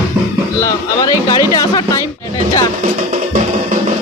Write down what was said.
আবার এই গাড়িটা আসার টাইম, যা।